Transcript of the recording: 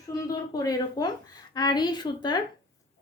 সুন্দর করে এরকম আড়ি সুতার।